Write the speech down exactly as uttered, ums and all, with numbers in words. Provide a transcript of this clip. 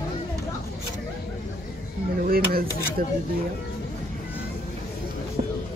ملوي مع الزبدة بلديه.